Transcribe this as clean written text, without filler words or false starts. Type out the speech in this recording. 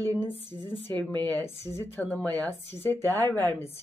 Sizin sevmeye, sizi tanımaya, size değer vermesi.